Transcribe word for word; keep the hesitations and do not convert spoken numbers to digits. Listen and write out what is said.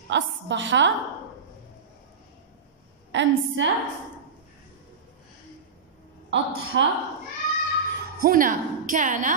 أصبح، أمسى، أضحى. هنا كان.